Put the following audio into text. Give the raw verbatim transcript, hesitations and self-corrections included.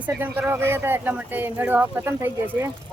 વિસર્જન કરવા ગયા હતા એટલા માટે મેળો ખતમ થઈ ગયો છે.